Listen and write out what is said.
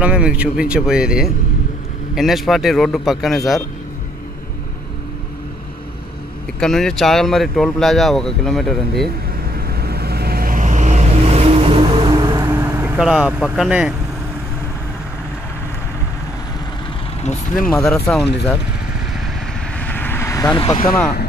మీకు చూపించబోయేది NH 40 road పక్కనే sir. ఇక్కడ నుంచి చాగలమర్రి టోల్ ప్లాజా 1 kilometre ఉంది. ఇక్కడ పక్కనే ముస్లిం మదరసా ఉంది సార్. దాని పక్కన